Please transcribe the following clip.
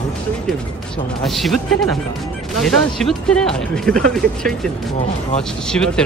めっちゃ見てる。しかもあれ渋ってね、なんか値段渋ってね、あれ。値段めっちゃ見てる。うん、あ、ちょっと渋ってる。